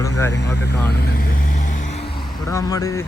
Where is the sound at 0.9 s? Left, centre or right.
Left.